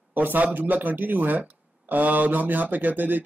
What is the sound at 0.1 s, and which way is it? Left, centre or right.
Speech, right.